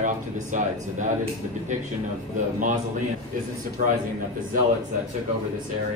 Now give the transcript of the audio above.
Off to the side. So that is the depiction of the mausoleum. Isn't surprising that the zealots that took over this area.